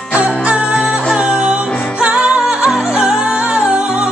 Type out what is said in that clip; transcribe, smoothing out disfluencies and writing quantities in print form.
Oh, oh, oh, oh, oh.